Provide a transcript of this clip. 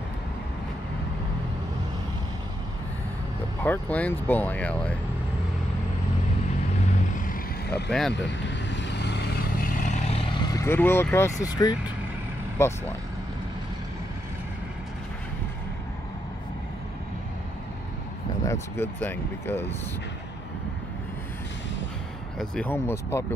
The Parklanes Bowling Alley. Abandoned. The Goodwill across the street, bustling. And that's a good thing, because as the homeless population